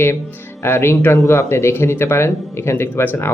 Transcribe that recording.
রিংটনগুলো আপনি দেখে নিতে পারেন। এখানে দেখতে পাচ্ছেন।